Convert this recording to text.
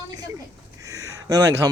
না না, ঘাম।